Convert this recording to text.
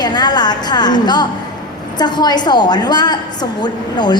น่ารักค่ะ ก็ จะคอยสอนว่าสมมุติหนู